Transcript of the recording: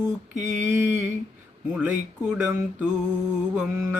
தூக்கி முளைக்குடம் தூவம்.